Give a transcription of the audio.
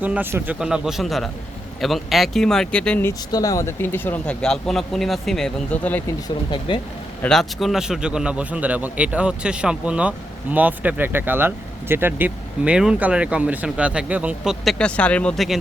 কন্যা, সূর্যকন্যা, বসুন্ধরা। এবং একই মার্কেটের নিচতলায় আমাদের তিনটি শোরুম থাকবে, আলপনা, পূর্ণিমা, সিমে, এবং দোতলায় তিনটি শোরুম থাকবে, রাজকন্যা, সূর্যকন্যা, বসুন্ধরা। এবং এটা হচ্ছে সম্পূর্ণ মফ টাইপের একটা কালার, যেটা ডিপ মেরুন কালারের কম্বিনেশন করা থাকবে। এবং প্রত্যেকটা শাড়ির মধ্যে কিন্তু